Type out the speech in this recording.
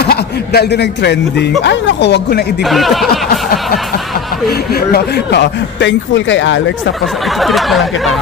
Dahil doon nag-trending. Ay, nako, wag ko na i-delete. Oo, thankful kay Alex. Tapos, ititrip na lang kita.